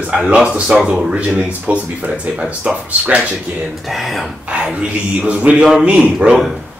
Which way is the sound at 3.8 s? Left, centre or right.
Centre.